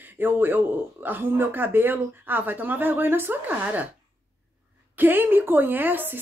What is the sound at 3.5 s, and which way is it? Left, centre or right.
Speech, right.